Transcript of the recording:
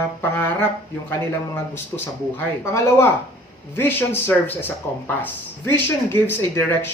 Pangarap, yung kanilang mga gusto sa buhay. Pangalawa, vision serves as a compass. Vision gives a direction.